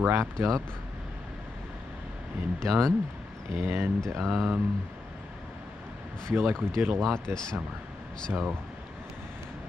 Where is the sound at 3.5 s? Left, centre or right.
Right.